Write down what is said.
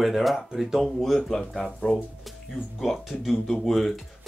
Where they're at, but it don't work like that, bro. You've got to do the work.